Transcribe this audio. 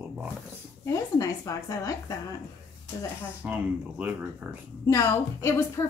Little box. It is a nice box. I like that. Does it have some delivery person? No, it was perfect.